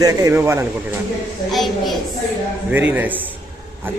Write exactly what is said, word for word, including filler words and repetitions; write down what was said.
ఏమివ్వాలనుకుంటున్నారు? I P S. Very nice.